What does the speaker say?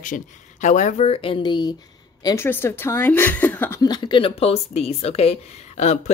However, in the interest of time, I'm not going to post these, okay? Put